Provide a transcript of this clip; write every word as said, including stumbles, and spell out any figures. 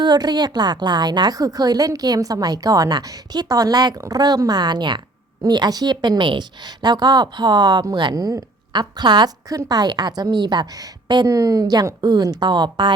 อเรียกหลากหลายนะ คือเคยเล่นเกมสมัยก่อนอะที่ตอนแรกเริ่มมาเนี่ย มีอาชีพเป็น mage แล้วก็พอเหมือน up class ขึ้นไปอาจจะมีแบบเป็นอย่างอื่นต่อไป